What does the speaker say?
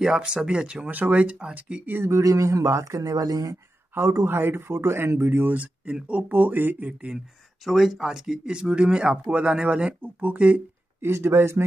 कि आप सभी अच्छे होंगे। सो गाइस, आज की इस वीडियो में हम बात करने वाले हैं how to hide photo and videos in Oppo A18। So guys, आज की इस वीडियो में आपको बताने वाले हैं ओप्पो के इस डिवाइस में।